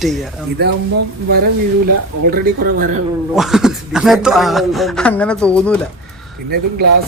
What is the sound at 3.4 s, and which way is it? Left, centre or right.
Speech, centre.